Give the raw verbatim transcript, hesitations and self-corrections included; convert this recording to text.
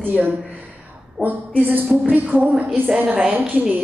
Und dieses Publikum ist ein rein chinesisches.